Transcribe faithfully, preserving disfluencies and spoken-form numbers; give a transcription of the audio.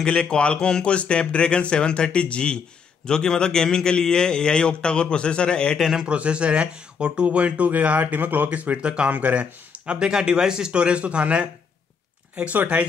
के लिए क्वालकॉम को Snapdragon seven thirty जी, जो कि मतलब गेमिंग के लिए ए आई octa core processor है, eight N M processor है और two point two gigahertz में क्लॉक स्पीड तक काम करें। अब देखा डिवाइस स्टोरेज तो थाना है एक सौ अट्ठाईस।